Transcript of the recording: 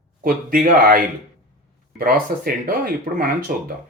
కొద్దిగా oil. Process ఏంటో ఇప్పుడు మనం చూద్దాం.